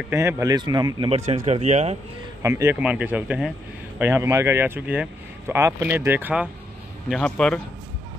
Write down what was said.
सकते हैं, भले इसमें हम नंबर चेंज कर दिया है, हम एक मान के चलते हैं। और यहाँ पे मालगाड़ी आ चुकी है। तो आपने देखा यहाँ पर।